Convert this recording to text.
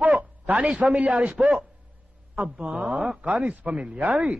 Po, Canis familiaris po. Aba. Ah, Canis familiaris.